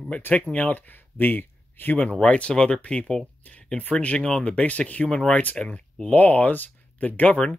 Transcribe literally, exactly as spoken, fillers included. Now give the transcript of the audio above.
Taking out the human rights of other people, infringing on the basic human rights and laws that govern.